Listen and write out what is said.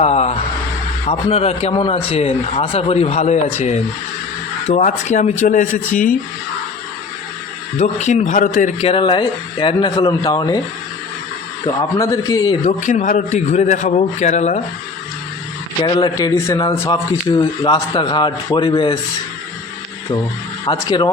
আপনারা কেমন আছেন? আশা করি ভালোই আছেন। তো আজকে আমি চলে এসেছি দক্ষিণ ভারতের কেরালায় এর্নাকুলম টাউনে। তো আপনাদেরকে এই দক্ষিণ ভারতটি ঘুরে দেখাবো। কেরালা ট্রেডিশনাল সব কিছু, রাস্তাঘাট, পরিবেশ। তো আজকে।